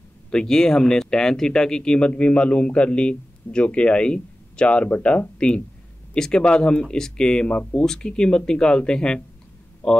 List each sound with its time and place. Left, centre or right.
0.3 s speech: centre